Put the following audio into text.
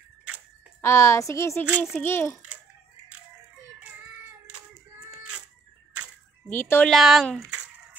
Ah, sige, sige, sige. Dito lang.